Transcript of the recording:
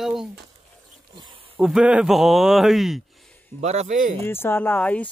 Ube भाई बर्फ है ये साला आइस।